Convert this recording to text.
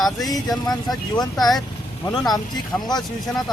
आजही जनमानसात जिवंत आहेत. म्हणून आमची खामगाव शिवसेना.